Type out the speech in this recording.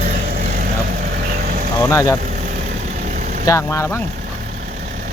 ครับ เราน่าจะ จ้างมาแล้วมั้ง